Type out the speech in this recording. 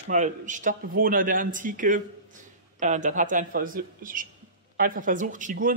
Mal Stadtbewohner der Antike. Dann hat er einfach versucht, Figuren.